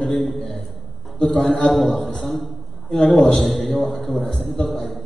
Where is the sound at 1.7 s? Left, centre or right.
Centre.